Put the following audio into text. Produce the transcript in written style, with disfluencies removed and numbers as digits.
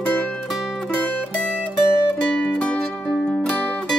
(no speech)